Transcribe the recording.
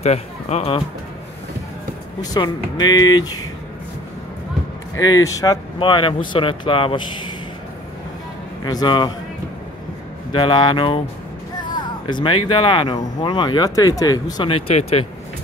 Te, 24 és hát majdnem 25 lábas ez a Delano. Ez melyik Delano? Hol van? Ja, TT, 24 TT.